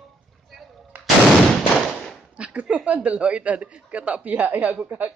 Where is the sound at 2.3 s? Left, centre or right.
Centre.